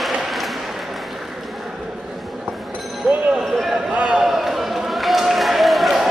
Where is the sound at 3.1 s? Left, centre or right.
Centre.